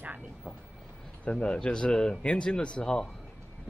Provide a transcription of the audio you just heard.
真的就是年轻的时候。